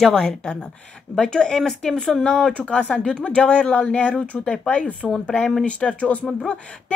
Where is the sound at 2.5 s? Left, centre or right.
Left.